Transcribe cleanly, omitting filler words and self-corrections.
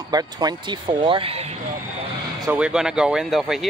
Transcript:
Number 24. So we're gonna go in over here.